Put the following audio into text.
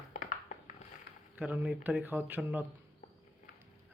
কারণ ইফতারি খাওয়ার জন্য।